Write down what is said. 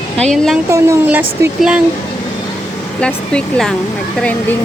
Ngayon lang to, nung last week lang. Last week lang, nag-trending.